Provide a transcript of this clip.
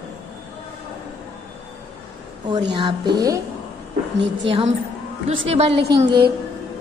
और यहाँ पे नीचे हम दूसरी बार लिखेंगे।